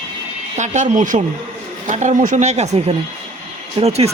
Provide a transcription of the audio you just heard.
কাটার motion এক আছে এখানে। এটা হচ্ছে।